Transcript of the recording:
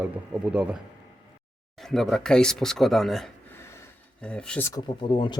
Albo obudowę. Dobra, case poskładany. Wszystko popodłączane.